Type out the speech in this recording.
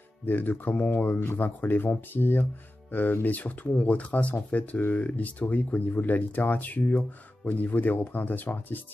de comment vaincre les vampires, mais surtout on retrace en fait l'historique au niveau de la littérature, au niveau des représentations artistiques.